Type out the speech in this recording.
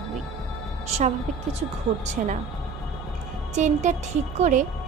স্বাভাবিক কিছু ঘটছে না। চেনটা ঠিক করে।